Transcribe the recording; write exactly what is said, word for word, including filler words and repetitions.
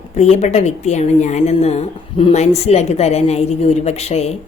പ്രിയപ്പെട്ട വ്യക്തിയാണ് ഞാനെന്ന് മനസ്സിലാക്കി തരാനായിരിക്കും ഒരുപക്ഷേ.